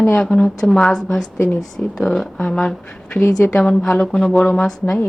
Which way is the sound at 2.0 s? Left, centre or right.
Centre.